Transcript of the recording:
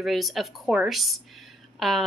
Of course.